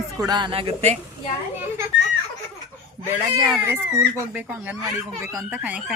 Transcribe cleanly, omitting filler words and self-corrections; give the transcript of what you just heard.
ಕೂಡ ಆನ್ ಆಗುತ್ತೆ. ಬೆಳಗ್ಗೆ ಆದ್ರೆ ಸ್ಕೂಲ್ಗೆ ಹೋಗ್ಬೇಕು, ಅಂಗನವಾಡಿಗೆ ಹೋಗ್ಬೇಕು ಅಂತ ಕಾಯಕ.